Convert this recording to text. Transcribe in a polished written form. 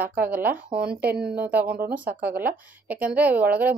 ಸಾಕಾಗಲ್ಲ, 110 ತಗೊಂಡ್ರೂ ಸಾಕಾಗಲ್ಲ. ಯಾಕೆಂದರೆ ಒಳಗಡೆ.